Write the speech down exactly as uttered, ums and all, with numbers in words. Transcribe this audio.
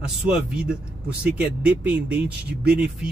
A sua vida, você que é dependente de benefício.